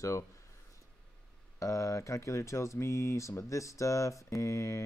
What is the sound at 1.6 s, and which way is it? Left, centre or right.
Speech, left.